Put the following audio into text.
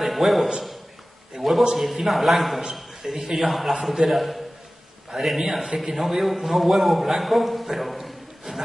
De huevos y encima blancos. Le dije yo a la frutera: madre mía, hace que no veo unos huevos blancos, pero una